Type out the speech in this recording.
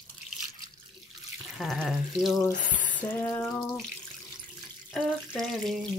Have yourself a very